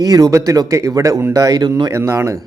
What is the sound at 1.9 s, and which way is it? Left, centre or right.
Speech, right.